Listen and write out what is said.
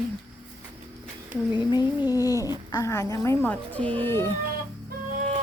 ตรงนี้ไม่มีอาหารยังไม่หมดที